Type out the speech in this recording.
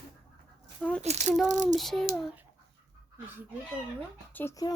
Lan içinde onun bir şey var. Bisiklet ama. Çekiyorum.